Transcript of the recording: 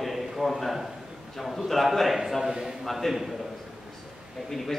E con, diciamo, tutta la coerenza viene mantenuta da questo professore. E quindi questo